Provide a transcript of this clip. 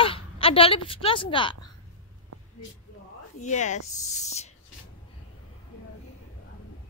Ada lip gloss nggak? Lip gloss? Yes.